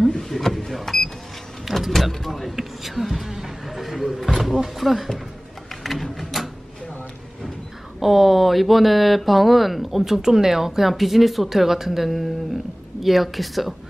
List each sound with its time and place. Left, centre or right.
0.1 s power windows: centre
1.7 s vehicle: centre
5.9 s printer: centre
6.4 s a sound: centre
8.0 s speech: centre